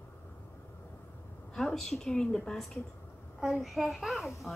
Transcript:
How is she carrying the basket? On her head.